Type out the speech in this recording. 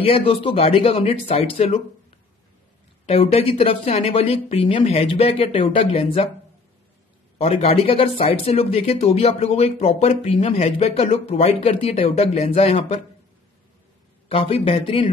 यह है दोस्तों गाड़ी का कंप्लीट साइड से लुक। टोयोटा की तरफ से आने वाली एक प्रीमियम हैचबैक है टोयोटा ग्लेंजा। और गाड़ी का अगर साइड से लुक देखें तो भी आप लोगों को एक proper premium hatchback का लुक प्रोवाइड करती है टोयोटा ग्लेंजा। यहाँ पर काफी बेहतरीन।